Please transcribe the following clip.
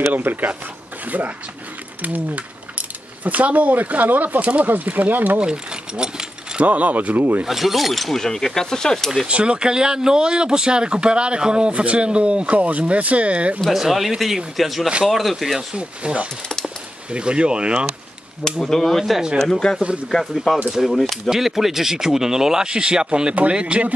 Rompe il cazzo. I braccia. Allora facciamo una cosa, ti caliamo noi. No, no, va giù lui. Va giù lui, scusami, che cazzo c'è sto adesso? Se lo caliamo noi lo possiamo recuperare facendo un coso, invece. Beh, se no al limite gli buttiamo giù una corda e lo tiriamo su. Esatto. Per i coglioni, no? Dove vuoi te? Dammi un cazzo di palo che se devo già. Le pulegge si chiudono, lo lasci, si aprono le pulegge.